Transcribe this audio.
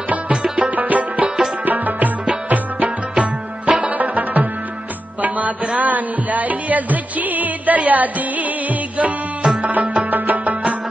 په ما ګران لالیه زه چې در یادېږم.